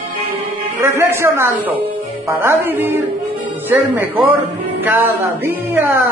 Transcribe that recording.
Reflexionando para vivir y ser mejor cada día.